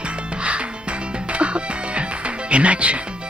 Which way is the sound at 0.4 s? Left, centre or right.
Right.